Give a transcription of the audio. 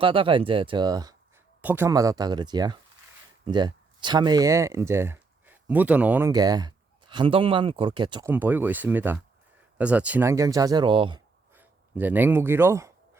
가다가 이제 저 폭탄 맞았다 그러지야. 이제 참외에 이제 묻어 놓는 게 한동만 그렇게 조금 보이고 있습니다. 그래서 친환경 자재로 이제 냉무기로.